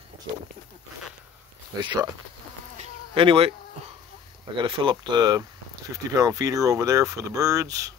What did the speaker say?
So, nice try. Anyway, I got to fill up the 50-pound feeder over there for the birds.